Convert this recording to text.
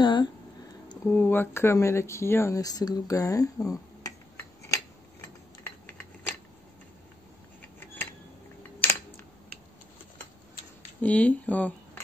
A câmera aqui, ó, nesse lugar, ó. E, ó.